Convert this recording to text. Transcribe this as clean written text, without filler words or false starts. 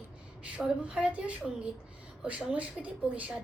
সর্বভারতীয় সঙ্গীত ও সংস্কৃতি পরিষদ।